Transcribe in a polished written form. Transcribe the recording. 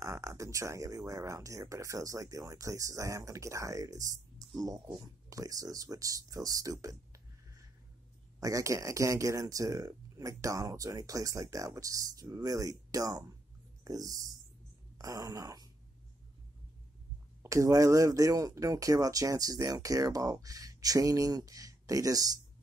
I've been trying everywhere around here, but it feels like the only places I am going to get hired is local places, which feels stupid. Like, I can't get into McDonald's or any place like that, which is really dumb. Because, I don't know. Because where I live, they don't care about chances. They don't care about training. They just